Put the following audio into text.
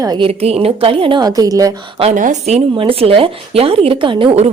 ஆகியிருக்கு, இன்னும் கல்யாணம் ஆக இல்லை. ஆனா சீனு மனசுல யார் இருக்கான்னு ஒரு